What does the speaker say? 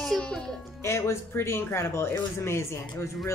Super good. It was pretty incredible. It was amazing. It was really